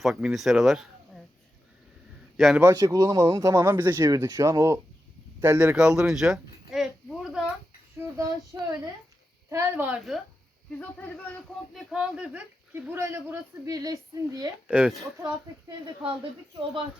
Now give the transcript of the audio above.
Ufak mini seralar. Evet. Yani bahçe kullanım alanını tamamen bize çevirdik şu an. O telleri kaldırınca. Evet, buradan şuradan şöyle tel vardı. Biz o teli böyle komple kaldırdık ki burayla burası birleşsin diye. Evet. O taraftaki teli de kaldırdık ki o bahçe.